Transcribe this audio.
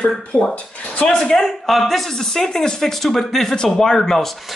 Port. So once again, this is the same thing as Fix2, but if it's a wired mouse.